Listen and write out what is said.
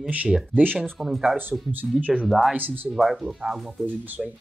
cheia. Deixa aí nos comentários se eu conseguir te ajudar e se você vai colocar alguma coisa disso aí.